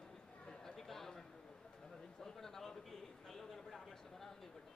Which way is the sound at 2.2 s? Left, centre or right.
Centre.